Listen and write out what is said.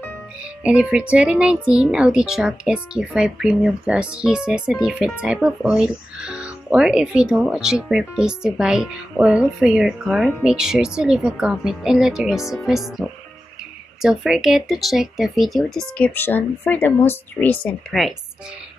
And if your 2019 Audi Truck SQ5 Premium Plus uses a different type of oil, or if you know a cheaper place to buy oil for your car, make sure to leave a comment and let the rest of us know. Don't forget to check the video description for the most recent price.